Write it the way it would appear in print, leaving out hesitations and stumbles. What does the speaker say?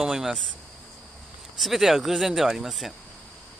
思います。すべては偶然ではありません。